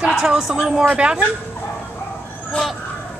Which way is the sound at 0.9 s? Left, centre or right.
Right.